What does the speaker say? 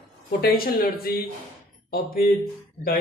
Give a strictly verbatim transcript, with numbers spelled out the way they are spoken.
Potential energy of a